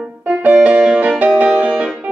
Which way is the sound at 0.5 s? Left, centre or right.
Right.